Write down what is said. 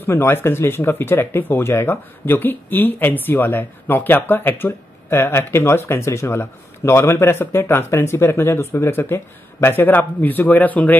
उसमें noise cancellation का feature active हो जाएगा, जो कि ENC वाला है, ना कि आपका actual active noise cancellation वाला। नॉर्मल पे रख सकते हैं, ट्रांसपेरेंसी पे रखना चाहें तो उस पर भी रख सकते हैं। वैसे अगर आप म्यूजिक वगैरह सुन रहे